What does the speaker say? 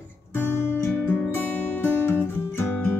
(no speech)